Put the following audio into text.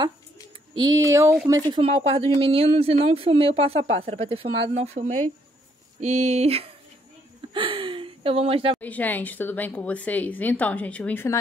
E eu comecei a filmar o quarto dos meninos e não filmei o passo a passo. Era pra ter filmado, não filmei. E eu vou mostrar. Oi, gente, tudo bem com vocês? Então, gente, eu vim finalizar.